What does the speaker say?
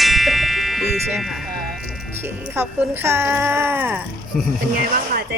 ดีใช่ไหมคะโอเคขอบคุณค่ะ เป็นไงบ้างคะเจ